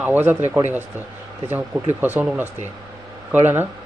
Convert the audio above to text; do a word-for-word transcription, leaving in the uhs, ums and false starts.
आवाजात रेकॉर्डिंग असतं, त्याच्यामुळे कुठली फसवणूक नसते. कळलं ना?